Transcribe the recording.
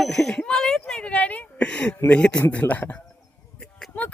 मला येत नाही का गाडी? नाही येते ना तुला. मग.